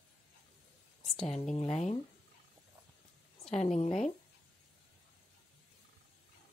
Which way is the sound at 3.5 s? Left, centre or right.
Left.